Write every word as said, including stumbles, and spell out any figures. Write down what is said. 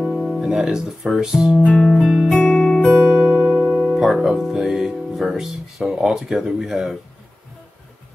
And that is the first part of the verse. So all together we have.